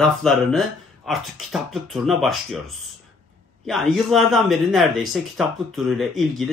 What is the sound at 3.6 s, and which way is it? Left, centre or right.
Speech, centre.